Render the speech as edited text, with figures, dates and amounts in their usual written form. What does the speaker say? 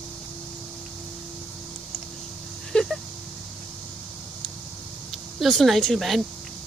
This one ain't too bad.